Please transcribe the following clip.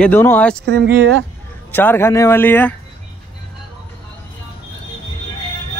ये दोनों आइसक्रीम की है, चार खाने वाली है।